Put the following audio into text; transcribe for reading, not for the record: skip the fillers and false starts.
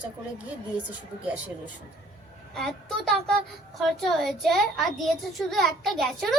করে গিয়ে দিয়েছে শুধু গ্যাসের ওষুধ। এত টাকা খরচা হয়েছে আর দিয়েছে শুধু একটা গ্যাসের।